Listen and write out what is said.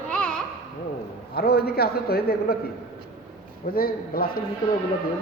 হ্যাঁ। ও, আরো ওইদিকে আছে তো, এই যে এগুলো কি? ওই যে গ্লাসের ভিতরে ওগুলো কি?